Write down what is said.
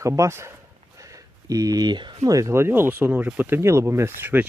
Хабас. І, ну, і з гладіолусу воно вже потемніло, бо ми швидше.